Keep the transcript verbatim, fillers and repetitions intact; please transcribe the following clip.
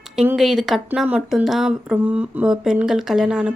இங்கே இது கட்டினா மட்டும்தான் ரொம்ப பெண்கள் கல்யாணம் ஆன.